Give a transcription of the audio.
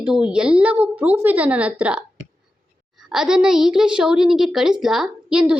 ಎಲ್ಲವೂ ಪ್ರೂಫ್ ಇದೆ ನನ್ನ ಹತ್ರ. ಅದನ್ನು ಈಗಲೇ ಶೌರ್ಯನಿಗೆ ಕಳಿಸ್ಲಾ ಎಂದು.